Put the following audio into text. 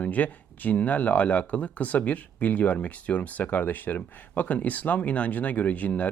Önce cinlerle alakalı kısa bir bilgi vermek istiyorum size kardeşlerim. Bakın, İslam inancına göre cinler